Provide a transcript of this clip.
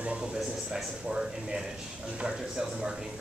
Local business that I support and manage. I'm the Director of Sales and Marketing.